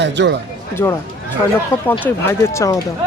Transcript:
হ্যাঁ, জোড়া। জোড়া 6,50,000 ভাইদের চাওয়া দাম।